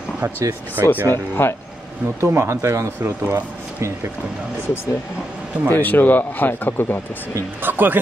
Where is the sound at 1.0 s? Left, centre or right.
Left.